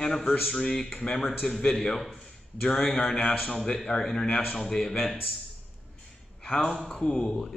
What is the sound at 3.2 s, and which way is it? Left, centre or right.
Speech, left.